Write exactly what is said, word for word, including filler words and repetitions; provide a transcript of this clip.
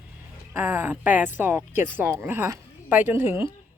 อ่าแปดศอกเจ็ดศอกนะคะ ไปจนถึง